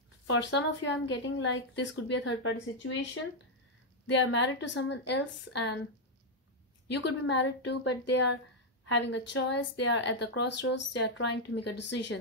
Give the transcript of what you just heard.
For some of you, I'm getting like this could be a third party situation. They are married to someone else and you could be married too, but they are having a choice. They are at the crossroads. They are trying to make a decision.